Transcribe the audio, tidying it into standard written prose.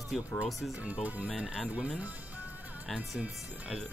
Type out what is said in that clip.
Osteoporosis in both men and women. And since